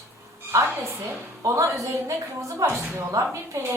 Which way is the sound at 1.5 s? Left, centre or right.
Right.